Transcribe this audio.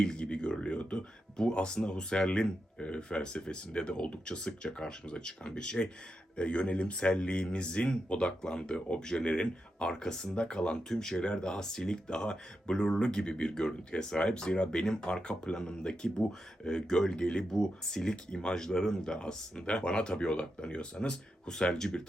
Gibi görülüyordu. Bu aslında Husserl'in felsefesinde de oldukça sıkça karşımıza çıkan bir şey. Yönelimselliğimizin odaklandığı objelerin arkasında kalan tüm şeyler daha silik, daha blurlu gibi bir görüntüye sahip. Zira benim arka planımdaki bu gölgeli, bu silik imajların da aslında bana tabii odaklanıyorsanız Husserlci bir